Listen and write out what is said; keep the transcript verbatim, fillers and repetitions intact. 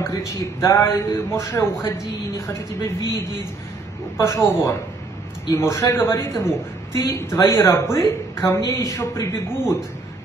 Кричит: да, Моше, уходи, не хочу тебя видеть, пошел вон. И Моше говорит ему: ты, твои рабы ко мне еще прибегут.